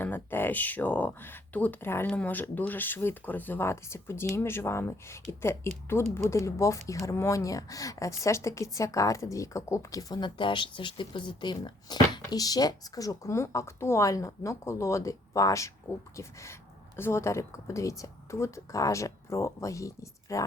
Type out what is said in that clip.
На те, що тут реально може дуже швидко розвиватися події між вами, і тут буде любов і гармонія. Все ж таки ця карта двійка кубків, вона теж завжди позитивна. І ще скажу, кому актуально дно колоди, паж кубків, золота рибка, подивіться, тут каже про вагітність.